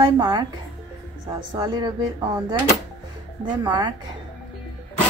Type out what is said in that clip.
My mark is also a little bit under the mark.